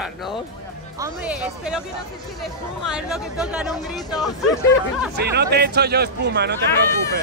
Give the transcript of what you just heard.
¿No? Hombre, espero que no se eche de espuma, es lo que toca en un grito. Si no te echo yo espuma, no te preocupes.